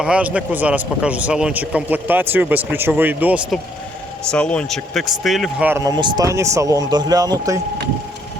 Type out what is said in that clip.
Багажнику. Зараз покажу салончик, комплектацію, безключовий доступ. Салончик текстиль в гарному стані, салон доглянутий.